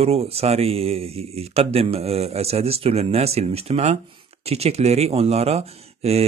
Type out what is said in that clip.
صار يقدم أساتذته للناس المجتمعة. Çiçekleri onlara.